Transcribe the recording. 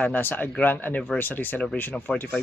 Nasa a grand anniversary celebration ng 45